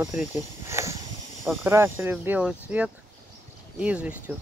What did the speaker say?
Смотрите, покрасили в белый цвет известью.